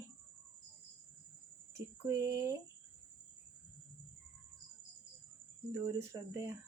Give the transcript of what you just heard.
ചിക്കുവേ, എന്തോ ഒരു ശ്രദ്ധയാ.